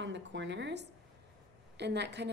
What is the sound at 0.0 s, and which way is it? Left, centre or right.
A woman's voice, right.